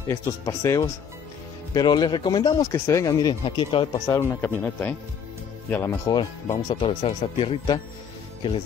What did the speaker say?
Estos paseos. Pero les recomendamos que se vengan. Miren, aquí acaba de pasar una camioneta, ¿eh? Y a lo mejor vamos a atravesar esa tierrita que les